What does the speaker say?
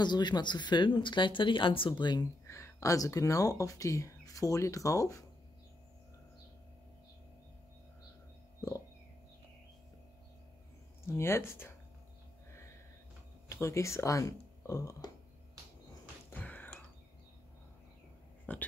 Versuche ich mal zu filmen und es gleichzeitig anzubringen. Also genau auf die Folie drauf. So. Und jetzt drücke ich es an. Oh.